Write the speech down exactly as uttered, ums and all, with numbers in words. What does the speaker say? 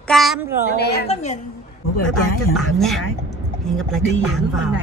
Cam rồi. Có nhìn. Bye bye các bạn nha. Hẹn gặp lại các bạn vào.